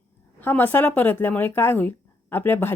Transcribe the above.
हा मसाला परतल्यामुळे काय होईल, आपल्या भाजी.